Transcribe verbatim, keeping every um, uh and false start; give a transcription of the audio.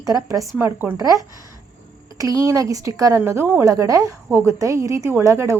ಈ ಥರ ಪ್ರೆಸ್ ಮಾಡಿಕೊಂಡ್ರೆ ಕ್ಲೀನಾಗಿ ಸ್ಟಿಕ್ಕರ್ ಅನ್ನೋದು ಒಳಗಡೆ ಹೋಗುತ್ತೆ. ಈ ರೀತಿ ಒಳಗಡೆ.